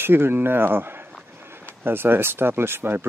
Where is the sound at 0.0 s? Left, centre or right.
Right.